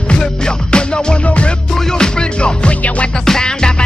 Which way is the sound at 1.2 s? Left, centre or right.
Left.